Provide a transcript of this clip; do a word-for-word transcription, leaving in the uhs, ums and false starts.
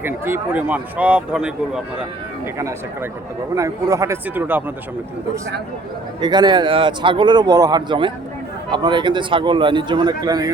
দেখেন কি পরিমাণ সব ধরনের গরু আপনারা এখানে এসে ক্রয় করতে পারবেন। আমি পুরো হাটের চিত্রটা আপনাদের সামনে তুলে ধরছি। এখানে আহ, ছাগলেরও বড় হাট জমে। আপনারা এখান থেকে ছাগল আহ, ন্যায্য মূল্যে।